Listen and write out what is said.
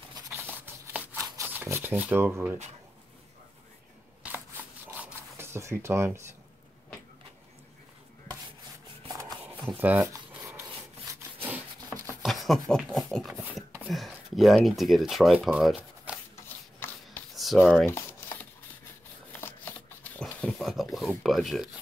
Just gonna paint over it just a few times. Like that. Yeah, I need to get a tripod. Sorry. I'm on a low budget.